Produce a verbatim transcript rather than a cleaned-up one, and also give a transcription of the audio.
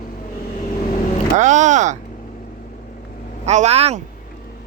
เออ เอาวาง